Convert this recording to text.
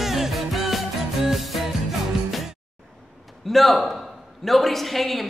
No! Nobody's hanging him.